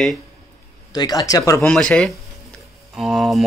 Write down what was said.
तो एक अच्छा परफॉर्मेंस है।